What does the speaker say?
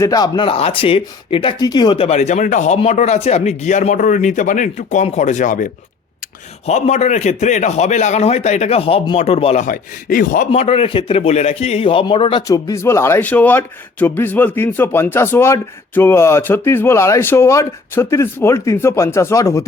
যেটা আপনার আছে এটা কি কি হতে পারে, যেমন এটা হব মোটর আছে, আপনি গিয়ার মোটরও নিতে পারেন, একটু কম খরচে হবে। হব মোটরের ক্ষেত্রে এটা হবে লাগানো হয়, তাই এটাকে হব মোটর বলা হয়। এই হব মোটরের ক্ষেত্রে বলে রাখি, এই হব মোটরটা 24 volt 250 watt, 24 volt 350 watt, 36 volt 250 watt, 36 volt 350 watt হতে।